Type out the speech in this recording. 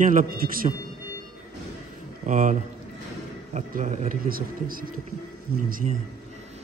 L'abduction. Voilà. غير les orteils, s'il te plaît. مزيان.